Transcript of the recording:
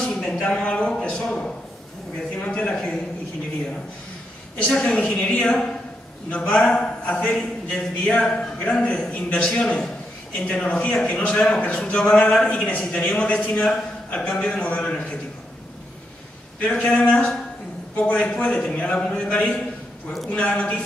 Si inventamos algo que absorba, lo que decíamos antes de la geoingeniería, ¿no? Esa geoingeniería nos va a hacer desviar grandes inversiones en tecnologías que no sabemos qué resultados van a dar y que necesitaríamos destinar al cambio de modelo energético. Pero es que además, poco después de terminar la cumbre de París, pues una noticia